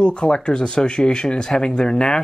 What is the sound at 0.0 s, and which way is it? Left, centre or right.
Speech, left.